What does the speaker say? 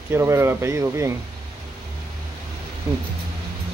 Quiero ver el apellido bien.